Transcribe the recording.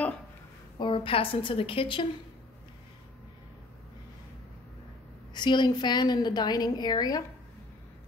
Or pass into the kitchen. Ceiling fan in the dining area.